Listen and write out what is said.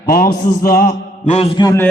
Bağımsızlığa, özgürlüğe.